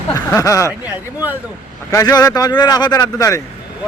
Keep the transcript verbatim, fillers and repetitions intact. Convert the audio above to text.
કશો વાંધો નહીં, તમારી જોડે રાખો તાર આજનો તારે.